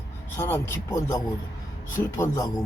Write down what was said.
사람 기쁜다고 슬픈다고.